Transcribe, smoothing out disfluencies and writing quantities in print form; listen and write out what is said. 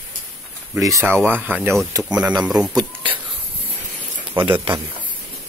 Beli sawah hanya untuk menanam rumput odotan.